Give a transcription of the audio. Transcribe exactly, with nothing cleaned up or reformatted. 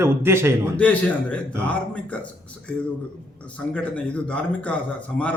ಉದ್ದೇಶ ಏನು? ಉದ್ದೇಶ ಅಂದರೆ ಧಾರ್ಮಿಕ ಸ- ಸ- ಇದು ಸಂಘಟನೆ, ಇದು ಧಾರ್ಮಿಕ ಸ- ಸಮಾರಂಭ.